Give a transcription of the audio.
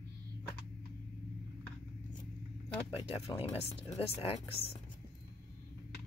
Oh, I definitely missed this X.